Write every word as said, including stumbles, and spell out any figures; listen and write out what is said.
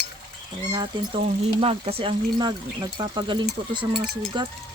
Try natin tong himag kasi ang himag nagpapagaling po to sa mga sugat.